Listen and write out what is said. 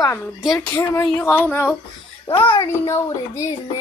I'm gonna get a camera, you all know. You already know what it is, man.